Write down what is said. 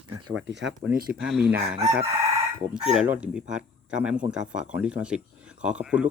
สวัสดีครับ วันนี้ 15 มีนานะครับ ผมจิรโรจน์ ลิมพิพัฒน์ก้าวไม้มงคลกาฝากของลิขสิทธิ์ขอขอบคุณลูก